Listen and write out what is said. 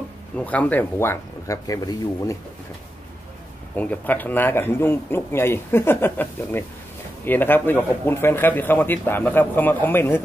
ลุงคำแต่บ่ว่างนะครับ แกบ่ได้อยู่วันนี้นะครับ คงจะพัฒนากั๋นยกใหญ่ จากนี้ โอเคนะครับ นี่ก็ขอบคุณแฟนคลับตี้เข้ามาติดต๋ามนะครับ เข้ามาคอมเมนต์หื้อ